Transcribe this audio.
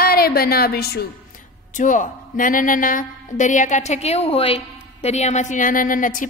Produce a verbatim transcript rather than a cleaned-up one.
બનાવીશું. જો, નાના નાના દરિયાકાંઠે કેવું હોય? દરિયામાંથી નાના નાના.